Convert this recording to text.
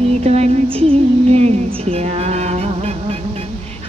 一段情人桥。